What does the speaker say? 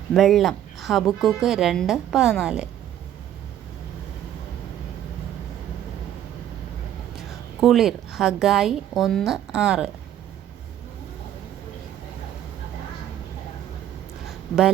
വെള്ളം ഹബക്കൂക്ക് 2:14. കുളിർ ഹഗ്ഗായി 1:6.